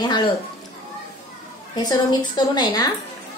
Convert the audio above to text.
हळद हे सर्व मिक्स करून आहे ना.